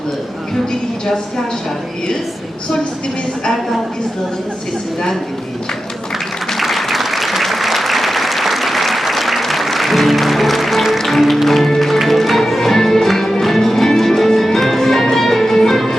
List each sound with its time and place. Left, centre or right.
0.7 s speech: centre
6.6 s applause: centre